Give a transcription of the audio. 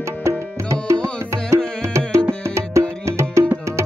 تو زرد دریگا۔